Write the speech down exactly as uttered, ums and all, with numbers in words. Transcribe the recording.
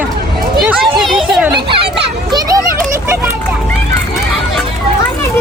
Gel şu kediyi sevelim. Kediyle birlikte geleceğim. Anne.